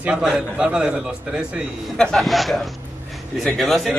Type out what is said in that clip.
Barba desde los 13 y... Sí, cabrón. Y se quedó así.